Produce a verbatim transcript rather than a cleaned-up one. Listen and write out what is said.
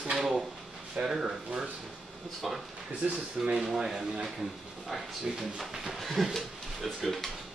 A little better or worse? That's fine. Because this is the main way. I mean, I can, I can see. We can. That's good.